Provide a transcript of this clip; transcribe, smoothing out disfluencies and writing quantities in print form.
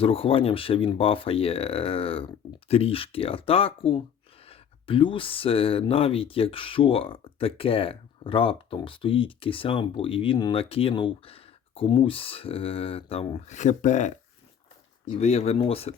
З урахуванням, що він бафає трішки атаку. Плюс, навіть якщо таке раптом стоїть Кисямбо і він накинув комусь там ХП, і ви виносите.